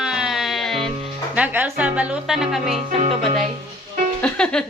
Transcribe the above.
Nag-alsa balutan na kami. Sakto ba, day?